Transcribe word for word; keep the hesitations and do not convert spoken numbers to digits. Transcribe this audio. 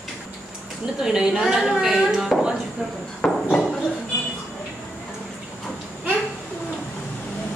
Ano to, inainana no kay mga kuan jud ka.